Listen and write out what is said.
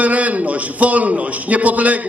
Suwerenność, wolność, niepodległość.